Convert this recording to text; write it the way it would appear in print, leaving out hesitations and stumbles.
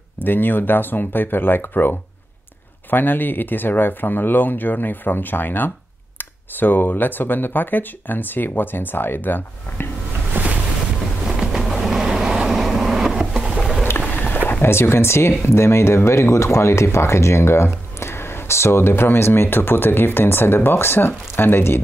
the new Dasung Paperlike Pro. Finally, it is arrived from a long journey from China. So let's open the package and see what's inside. As you can see, they made a very good quality packaging. So they promised me to put a gift inside the box, and I did.